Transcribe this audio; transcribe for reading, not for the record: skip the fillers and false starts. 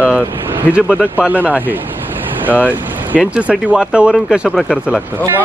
हे जे बदक पालन आहे, यांच्यासाठी वातावरण कशा प्रकारचं लागतं?